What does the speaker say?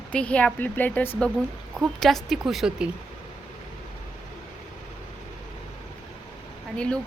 ते हे आपले प्लेटर्स बघून खूप जास्ती खुश होतील. आणि लुक.